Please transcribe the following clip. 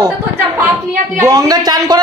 তোর যা পাপ নিয়ে তুই গঙ্গা চান করা।